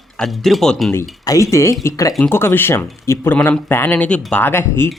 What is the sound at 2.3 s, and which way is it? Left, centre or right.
Speech, left.